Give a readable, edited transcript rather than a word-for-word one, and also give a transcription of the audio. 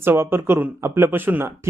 वापर करून आपल्या पशूंना.